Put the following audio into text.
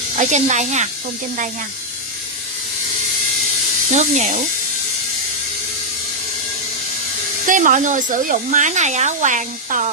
Ở trên đây ha, phun trên đây nha. Nước nhiễu. Khi mọi người sử dụng máy này á, hoàn toàn.